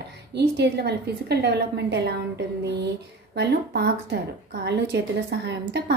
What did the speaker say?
ఈ స్టేజ్లో వాళ్ళ ఫిజికల్ డెవలప్మెంట్ ఎలా ఉంటుంది? వాళ్ళు పాకుతారు, కాళ్ళు చేతుల సహాయంతో.